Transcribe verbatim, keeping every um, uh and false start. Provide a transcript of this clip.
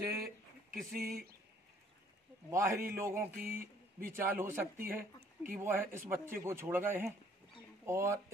ये किसी बाहरी लोगों की भी चाल हो सकती है कि वह इस बच्चे को छोड़ गए हैं और।